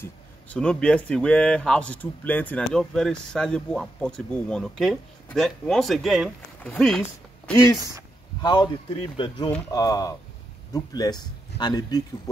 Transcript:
So no be estate where house is too plenty, na just very sizable and portable one, okay? Then once again, this is how the 3-bedroom duplex and a big cube.